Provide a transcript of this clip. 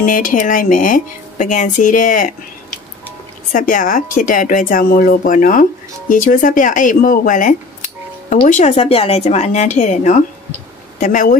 နည်းထည့်လိုက်မယ်။ပကံစီးတဲ့ဆက်ပြဖြစ်တဲ့အတွက်ကြောင့်မို့လို့ပေါ့နော်။ရေချိုးဆက်ပြအဲ့မဟုတ်ဘူးလေ။အဝတ်လျှော်ဆက်ပြလဲကျွန်မအနမ်းထည့်တယ်နော်။ဒါပေမဲ့အဝတ်